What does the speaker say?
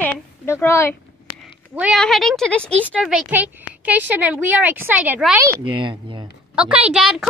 Được rồi. We are heading to this Easter vacation and we are excited, right? Yeah. Okay, Dad.